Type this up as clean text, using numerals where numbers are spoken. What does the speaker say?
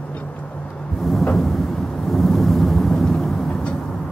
(no speech)